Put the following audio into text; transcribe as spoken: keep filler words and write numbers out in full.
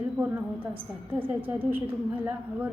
पूर्ण होत असतात. तसेच ज्या दिवशी तुम्हाला आवर्जून.